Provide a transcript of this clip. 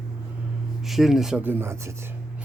Щільність 11.